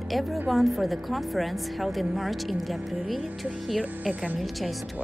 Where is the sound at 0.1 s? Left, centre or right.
Centre.